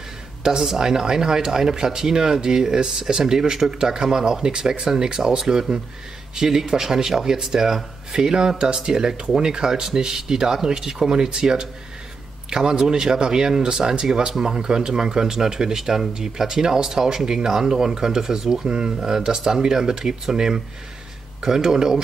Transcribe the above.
Das ist eine Einheit, eine Platine, die ist SMD bestückt, da kann man auch nichts wechseln, nichts auslöten. Hier liegt wahrscheinlich auch jetzt der Fehler, dass die Elektronik halt nicht die Daten richtig kommuniziert. Kann man so nicht reparieren. Das Einzige, was man machen könnte, man könnte natürlich dann die Platine austauschen gegen eine andere und könnte versuchen, das dann wieder in Betrieb zu nehmen. Könnte unter Umständen